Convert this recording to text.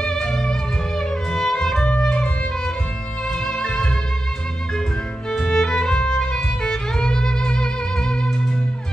(no speech)